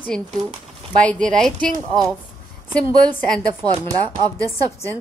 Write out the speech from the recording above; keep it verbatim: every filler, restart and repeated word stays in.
Into by the writing of symbols and the formula of the substance.